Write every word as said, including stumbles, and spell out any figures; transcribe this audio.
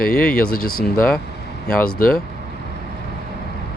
Yazıcısında yazdı.